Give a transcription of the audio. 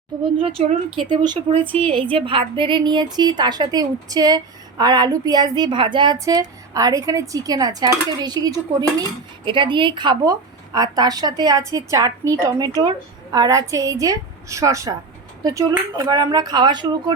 তো বন্ধুরা চলুন খেতে বসে পড়েছি। এই যে ভাত বেড়ে নিয়েছি, তার সাথে উচ্ছে আর আলু পেঁয়াজ দিয়ে ভাজা আছে, আর এখানে চিকেন আছে। আজকে বেশি কিছু করিনি, এটা দিয়েই খাবো। আর তার সাথে আছে চাটনি টমেটোর, আর আছে এই যে শসা। তো চলুন এবার আমরা খাওয়া শুরু করি।